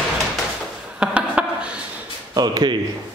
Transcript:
Okay.